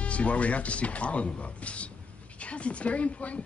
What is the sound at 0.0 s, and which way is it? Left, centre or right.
Speech, left.